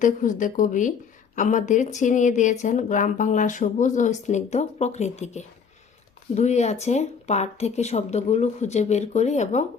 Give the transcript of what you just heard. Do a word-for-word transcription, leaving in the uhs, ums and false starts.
খুঁজতে কবি আমাদের চিনিয়ে দিয়েছেন গ্রাম বাংলার সবুজ ও স্নিগ্ধ প্রকৃতিকে। দুই আছে, পাঠ থেকে শব্দগুলো খুঁজে বের করি এবং।